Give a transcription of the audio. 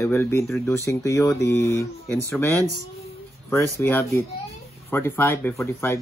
I will be introducing to you the instruments. First, we have the 45 by 45.